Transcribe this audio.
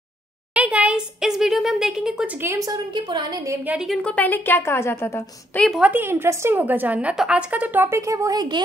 Hey guys, इस video में हम देखेंगे कुछ गेम्स और उनके पुराने नेम, यानी कि उनको पहले क्या कहा जाता था। तो ये बहुत ही इंटरेस्टिंग होगा जानना। तो आज का जो टॉपिक है वो है।